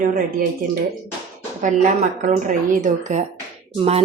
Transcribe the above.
Ready ആയിട്ടുണ്ട്. അപ്പോൾ എല്ലാ മക്കളും ട്രൈ ചെയ്ത് നോക്കുക. ഉമ്മാനെ.